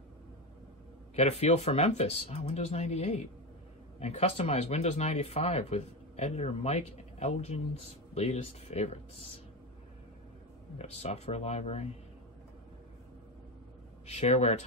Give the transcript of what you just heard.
Get a feel for Memphis. Oh, Windows 98. And customize Windows 95 with editor Mike Elgin's latest favorites. We got a software library. Shareware.